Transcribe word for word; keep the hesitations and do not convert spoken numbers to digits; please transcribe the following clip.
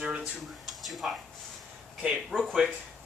zero to two, two pi. Okay, real quick.